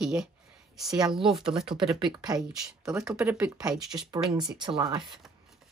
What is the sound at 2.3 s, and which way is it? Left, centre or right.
Speech, centre.